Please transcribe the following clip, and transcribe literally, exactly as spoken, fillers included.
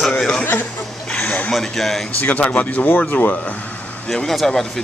You know, money gang. So you gonna talk about these awards or what? Yeah, we're gonna talk about the.